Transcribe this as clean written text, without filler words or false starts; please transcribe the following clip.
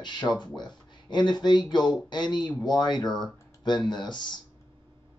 Shove width. And if they go any wider than this,